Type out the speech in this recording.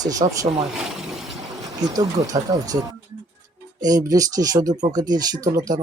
সবসময় কৃতজ্ঞ থাকা উচিত। এই বৃষ্টি শুধু প্রকৃতির শীতলতা।